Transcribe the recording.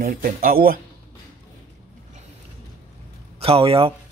变啊有啊，靠腰。